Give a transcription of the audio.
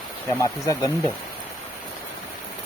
या मातीचा गंध.